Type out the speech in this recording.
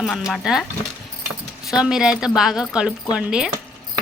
అనమాట. సో మీరైతే బాగా కలుపుకోండి.